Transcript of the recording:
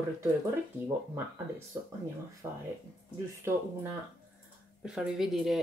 Correttore correttivo, ma adesso andiamo a fare giusto una per farvi vedere.